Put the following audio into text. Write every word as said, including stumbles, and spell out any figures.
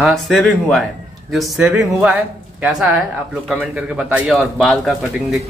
हाँ सेविंग हुआ है। जो सेविंग हुआ है कैसा है आप लोग कमेंट करके बताइए। और बाल का कटिंग देखिए।